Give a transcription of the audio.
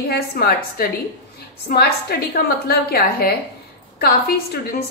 है smart study. Smart study का मतलब क्या है? काफी स्टूडेंट्स